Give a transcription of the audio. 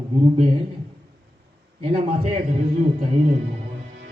ગુરુ બે ને એના માથે એક રજૂ તૈડો ન હોય.